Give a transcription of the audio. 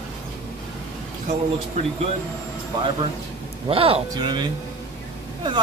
Color looks pretty good. It's vibrant. Wow. Do you know what I mean? And